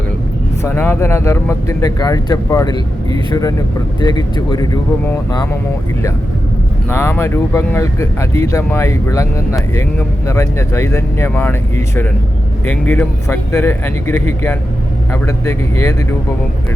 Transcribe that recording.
സനാതനധർമ്മത്തിന്റെ കാഴ്ചപ്പാടിൽ ഈശ്വരന് പ്രത്യേകിച്ച് ഒരു രൂപമോ നാമമോ ഇല്ല. നാമരൂപങ്ങൾക്ക് അതീതമായി വിളങ്ങുന്ന എങ്ങും നിറഞ്ഞ ചൈതന്യമാണ് ഈശ്വരൻ. എങ്കിലും ഭക്തരെ അനുഗ്രഹിക്കാൻ അവിടത്തേക്ക് ഏത് രൂപവും.